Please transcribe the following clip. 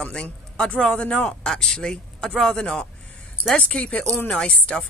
Something. I'd rather not, actually. I'd rather not. Let's keep it all nice stuff.